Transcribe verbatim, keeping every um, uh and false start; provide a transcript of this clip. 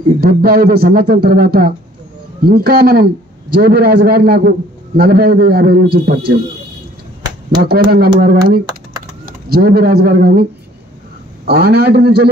డెబ్బై ఐదు సంవత్సరం తర్వాత ఇంకా మనం జేబీ రాజు గారు నాకు నలభై ఐదు యాభై నుంచి పరిచయం. మా కోదండరామ్ గారు కానీ జేబీ రాజు గారు కానీ ఆనాటి నుంచి.